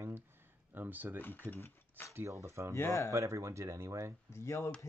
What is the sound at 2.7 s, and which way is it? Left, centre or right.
Speech, left.